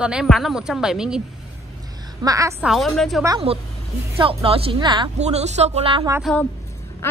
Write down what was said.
Còn em bán là 170.000. Mã A6 em lên cho bác một chậu, đó chính là vũ nữ sô cô la hoa thơm.